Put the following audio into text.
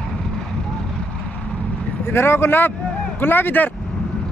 इधर आओ गुलाब, गुलाब इधर।